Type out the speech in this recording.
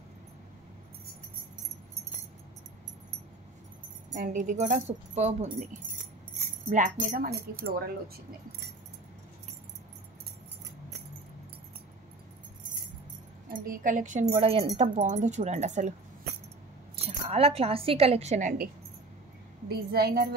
And ఇది కూడా superb ఉంది. బ్లాక్ మీద మనకి ఫ్లోరల్ వచ్చింది. అండ్ ఈ కలెక్షన్ కూడా ఎంత బాగుందో చూడండి, అసలు చాలా క్లాసీ కలెక్షన్ అండి. డిజైనర్.